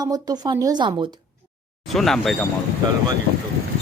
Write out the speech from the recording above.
Amod Tufan news, Amod. શું નામ ભાઈ તમારું? સલમાન યુસુફ.